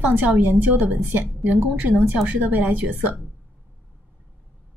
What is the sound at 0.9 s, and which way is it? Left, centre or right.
Speech, centre.